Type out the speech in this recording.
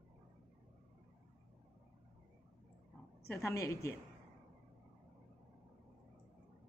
好，这它没有一点。